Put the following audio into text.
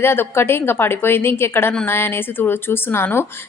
అదొక్కటి ఇంకా పడిపోయింది. ఇంకెక్కడైనా ఉన్నాయనేసి చూస్తున్నాను.